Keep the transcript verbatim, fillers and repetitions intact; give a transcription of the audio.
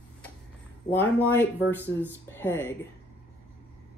Limelight versus Peg.